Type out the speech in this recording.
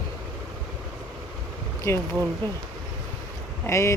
কেউ বলবে? এই।